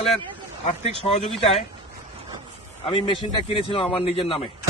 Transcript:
আর্থিক সহযোগিতায় আমি মেশিনটা কিনেছিলাম আমার নিজের নামে।